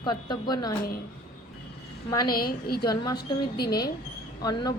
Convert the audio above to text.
কর্তব্য নহে। মানে এই জন্মাষ্টমীর দিনে অন্ন।